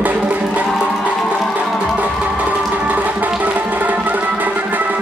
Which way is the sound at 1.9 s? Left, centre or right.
Right.